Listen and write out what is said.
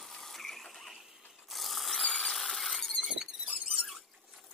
(no speech)